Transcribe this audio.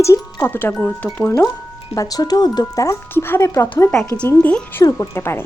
Packaging কতটা গুরুত্বপূর্ণ বা ছোট উদ্যোক্তারা কিভাবে প্রথমে প্যাকেজিং দিয়ে শুরু করতে পারে।